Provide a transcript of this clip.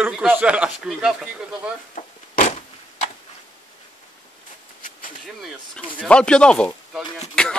Kierunku strzelasz, kurwa. Migawki gotowe? Zimny jest, skurwiel. Wal pionowo. To nie.